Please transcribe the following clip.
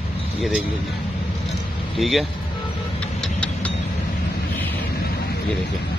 ये देख लीजिए, ठीक है, ये देखिए।